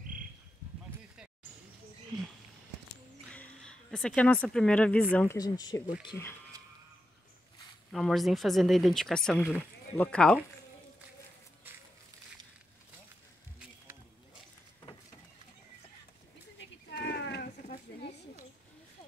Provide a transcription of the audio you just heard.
Essa aqui é a nossa primeira visão que a gente chegou aqui. O amorzinho fazendo a identificação do local.